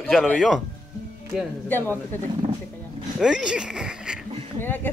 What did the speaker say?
Ya lo vi yo. ¿Quién? Ya me voy a. Mira que.